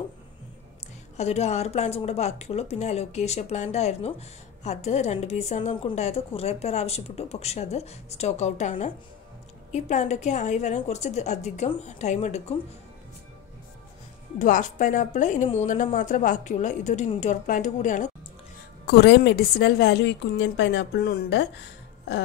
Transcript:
അതൊരു 6 പ്ലാന്റ്സും കൂടെ ബാക്കിയുള്ളൂ. പിന്നെ അലോക്കേഷ്യ പ്ലാന്റ് ആയിരുന്നു, അത് 2 പീസാണ് നമുക്കുണ്ടായത്. കുറേ പേർ ആവശ്യപ്പെട്ടു, പക്ഷെ അത് സ്റ്റോക്ക് ഔട്ടാണ്. ഈ പ്ലാന്റൊക്കെ ആയി വരാൻ കുറച്ച് അധികം ടൈം എടുക്കും. ഡ്വാർഫ് പൈനാപ്പിൾ ഇനി 3 എണ്ണം മാത്രമേ ബാക്കിയുള്ളൂ. ഇതൊരു ഇൻഡോർ പ്ലാന്റ് കൂടിയാണ്. കുറേ മെഡിസിനൽ വാല്യൂ ഈ കുഞ്ഞൻ പൈനാപ്പിളിനുണ്ട്.